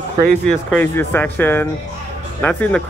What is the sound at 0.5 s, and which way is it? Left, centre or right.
Speech, centre.